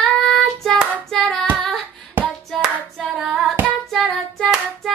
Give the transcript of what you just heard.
짜라짜라 라짜라짜라 라짜라짜라.